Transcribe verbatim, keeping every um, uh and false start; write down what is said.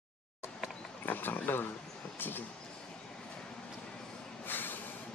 Làm sao đờ chi.